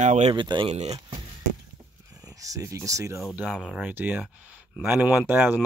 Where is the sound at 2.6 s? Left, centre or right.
Right.